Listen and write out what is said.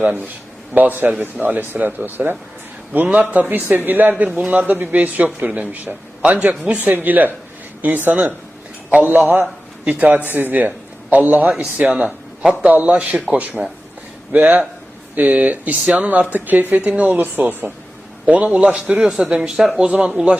Vermiş bal şerbetini aleyhissalatü vesselam. Bunlar tabi sevgilerdir, bunlarda bir beis yoktur demişler. Ancak bu sevgiler insanı Allah'a itaatsizliğe, Allah'a isyana, hatta Allah'a şirk koşmaya veya isyanın artık keyfiyeti ne olursa olsun ona ulaştırıyorsa demişler, o zaman.